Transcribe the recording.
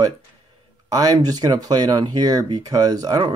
But I'm just going to play it on here because I don't